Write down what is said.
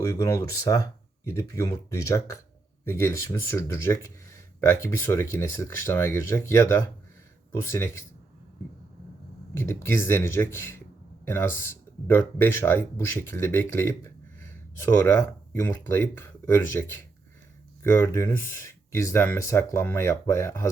Uygun olursa gidip yumurtlayacak ve gelişimini sürdürecek. Belki bir sonraki nesil kışlamaya girecek ya da bu sinek gidip gizlenecek. En az 4-5 ay bu şekilde bekleyip sonra yumurtlayıp ölecek. Gördüğünüz gizlenme, saklanma yapmaya.